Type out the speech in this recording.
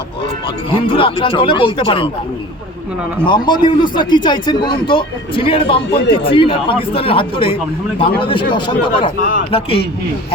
হিন্দুরা আক্রান্ত হলে বলতে পারেন না। মোহাম্মদ ইউনূসরা কি চাইছেন বলুন তো? চীনের বামপন্থী চীন আর পাকিস্তানের হাত ধরে বাংলাদেশকে অশান্ত করার, নাকি?